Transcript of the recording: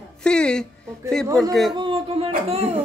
Sí, sí, porque no lo vamos a comer todo.